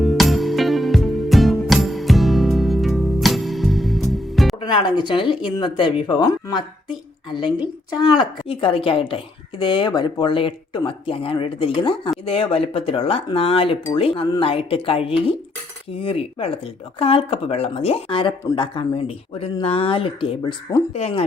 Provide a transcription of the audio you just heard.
കുട്ടനാടൻ കിച്ചണിൽ ഇന്നത്തെ വിഭവം മത്തി അല്ലെങ്കിൽ ചാളക്ക. ഈ കറിക്കായിട്ടെ ഇതേ വലിപ്പമുള്ള 8 മത്തിയാണ് ഞാനിവിടെ എടുത്തിരിക്കുന്നത്. ഇതേ വലിപ്പത്തിലുള്ള 4 പുളി നന്നായിട്ട് കഴുകി കീറി വെള്ളത്തിലിട്ടു. 1/4 കപ്പ് വെള്ളം മതിയേ. അരപ്പുണ്ടാക്കാൻ വേണ്ടി ഒരു 4 ടേബിൾ സ്പൂൺ തേങ്ങ.